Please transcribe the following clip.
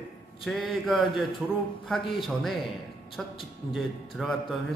제가 이제 졸업하기 전에 이제 들어갔던.